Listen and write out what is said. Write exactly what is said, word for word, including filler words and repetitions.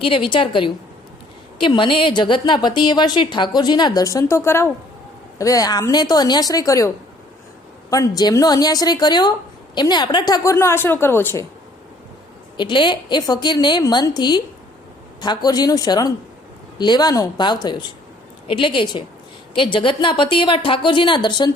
ફકીરે વિચાર કર્યું કે મને એ જગતના પતિ એવા શ્રી ઠાકોરજીના દર્શન તો કરાવો. હવે આમને તો અન્યાશ્રય કર્યો, પણ જેમનો અન્યાશ્રય કર્યો એમને આપણા ઠાકોરનો આશરો કરવો છે. એટલે એ ફકીરને મનથી ઠાકોરજીનું શરણ લેવાનો ભાવ થયો છે. એટલે કહે છે કે જગતના પતિ એવા ઠાકોરજીના દર્શન.